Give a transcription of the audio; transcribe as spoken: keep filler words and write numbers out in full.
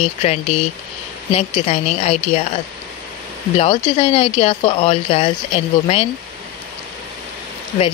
Trendy neck designing ideas, blouse design ideas for all girls and women. Very